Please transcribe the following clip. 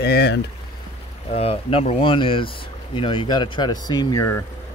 And number one is, you know, you got to try to seam your